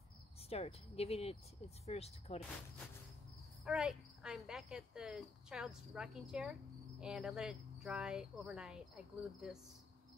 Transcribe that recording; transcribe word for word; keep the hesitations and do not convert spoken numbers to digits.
Start giving it its first coat of paint. All right, I'm back at the child's rocking chair, and I let it dry overnight. I glued this.